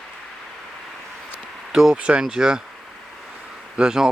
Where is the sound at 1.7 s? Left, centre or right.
Centre.